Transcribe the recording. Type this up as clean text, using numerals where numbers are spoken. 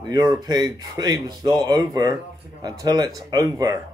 The European dream's not over until it's over.